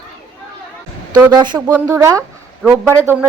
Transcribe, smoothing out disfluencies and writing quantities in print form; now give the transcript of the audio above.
তো দর্শক বন্ধুরা, রোববারে তোমরা